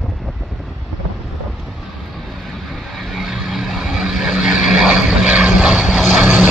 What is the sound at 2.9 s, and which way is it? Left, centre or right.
Vehicle, centre.